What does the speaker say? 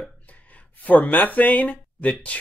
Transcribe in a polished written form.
For methane, the